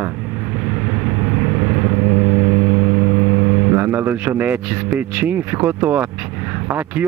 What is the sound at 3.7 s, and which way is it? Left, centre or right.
Speech, right.